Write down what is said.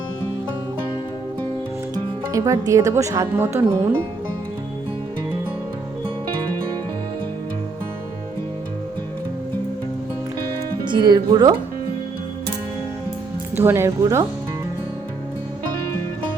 এবার দিয়ে দেবো স্বাদ মতো নুন, জিরের গুঁড়ো, ধনের গুঁড়ো।